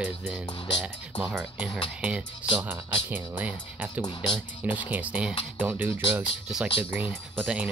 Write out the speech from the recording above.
Than that. My heart in her hand, so high I can't land. After we done, you know she can't stand. Don't do drugs, just like the green, but that ain't.